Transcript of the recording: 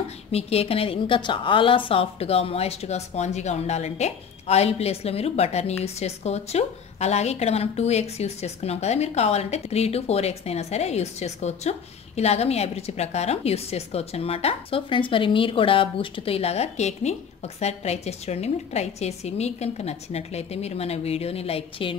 మీ cake అనేది ఇంకా చాలా సాఫ్ట్గా, మాయిస్ట్గా, స్పాంజీగా ఉండాలంటే ఆయిల్ ప్లేస్లో మీరు బటర్ని యూస్ చేసుకోవచ్చు. అలాగే ఇక్కడ మనం 2 ఎగ్స్ యూస్ చేసుకున్నాం కదా, మీరు కావాలంటే 3 to 4 eggs అయినా సరే యూస్ చేసుకోవచ్చు. ఇలాగా మీ అభిరుచి ప్రకారం యూస్ చేసుకోవచ్చు అనమాట. సో ఫ్రెండ్స్, మరి మీరు కూడా బూస్ట్తో ఇలాగా కేక్ని ఒకసారి ట్రై చేసి చూడండి. మీరు ట్రై చేసి మీకు కనుక నచ్చినట్లయితే మీరు మన వీడియోని లైక్ చేయండి.